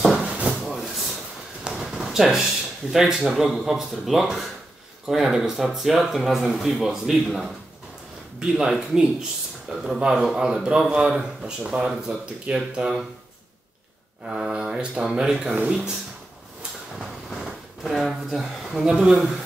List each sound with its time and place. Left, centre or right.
0.0 s rub: centre
0.3 s rub: right
0.6 s drawer open or close: centre
1.7 s speech: centre
14.2 s speech: centre
17.3 s speech: centre